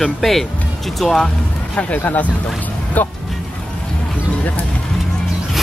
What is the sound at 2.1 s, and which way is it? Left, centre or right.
Speech, left.